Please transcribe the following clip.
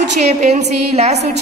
છે પેન્સિલ, આ શું?